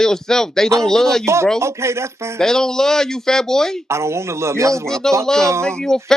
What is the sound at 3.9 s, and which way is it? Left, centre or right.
Speech, right.